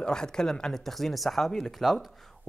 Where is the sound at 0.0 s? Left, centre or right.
Centre.